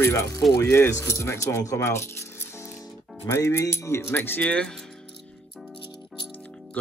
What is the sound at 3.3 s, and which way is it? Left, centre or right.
Speech, left.